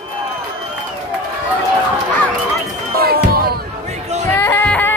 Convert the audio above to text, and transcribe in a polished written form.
Yeah!